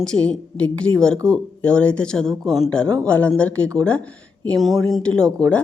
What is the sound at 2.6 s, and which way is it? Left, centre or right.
A woman's voice, centre.